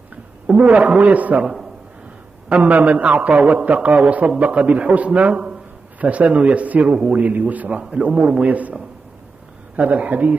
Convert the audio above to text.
أمورك ميسرة. أما من أعطى واتقى وصدق بالحسنى فسنيسره لليسرى. الأمور ميسرة. هذا الحديث.